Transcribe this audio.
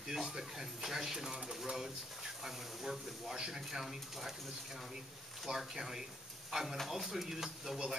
Reduce the congestion on the roads. I'm going to work with Washington County, Clackamas County, Clark County. I'm going to also use the Willamette.